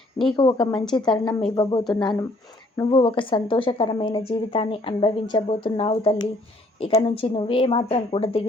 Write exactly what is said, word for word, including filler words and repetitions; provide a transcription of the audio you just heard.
నీకు ఒక మంచి తరుణం ఇవ్వబోతున్నాను. నువ్వు ఒక సంతోషకరమైన జీవితాన్ని అనుభవించబోతున్నావు తల్లి. ఇక నుంచి నువ్వే మాత్రం కూడా దిగులు.